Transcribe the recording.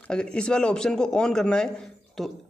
अगर इस वाले ऑप्शन को ऑन करना है तो।